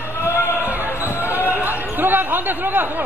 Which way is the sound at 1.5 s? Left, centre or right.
Right.